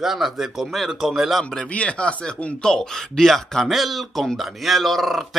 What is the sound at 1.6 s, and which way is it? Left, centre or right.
Speech, left.